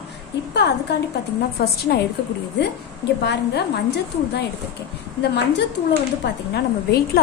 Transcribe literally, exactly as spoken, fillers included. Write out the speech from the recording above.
இப்போ அதுக்காண்டி பார்த்தீங்கன்னா ஃபஸ்ட்டு நான் எடுக்கக்கூடியது இங்கே பாருங்கள், மஞ்சத்தூள் தான் எடுத்திருக்கேன். இந்த மஞ்சத்தூளை வந்து பார்த்தீங்கன்னா நம்ம வெயிட்டில்.